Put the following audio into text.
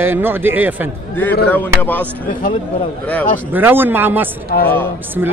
النوع دي إيه يا فندم؟ دي براون يابا أصلي. دي خليط براون. براون. براون مع مصر. بسم الله.